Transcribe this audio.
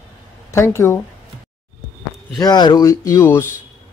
Thank you. Here we use